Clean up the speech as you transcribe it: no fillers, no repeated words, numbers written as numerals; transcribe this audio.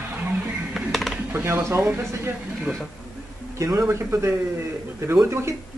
Porque me ha pasado dos veces ya. ¿Qué cosa? Que en una, por ejemplo, te pegó el último hit.